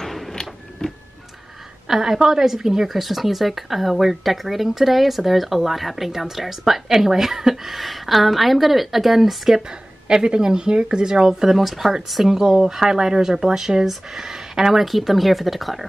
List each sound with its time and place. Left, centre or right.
0.0 s a sound: centre
1.9 s speech: centre
10.0 s a woman's voice: right
11.4 s speech: centre